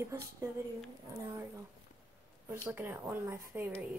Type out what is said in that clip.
He posted a video an hour ago. I was looking at one of my favorite.